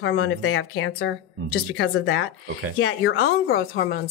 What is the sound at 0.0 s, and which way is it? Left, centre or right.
Speech, left.